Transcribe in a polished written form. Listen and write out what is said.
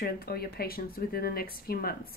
Strength or your patience within the next few months.